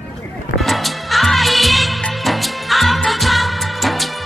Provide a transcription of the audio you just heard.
आइए आपका।